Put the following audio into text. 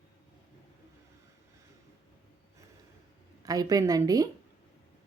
అయిపోయిందండి.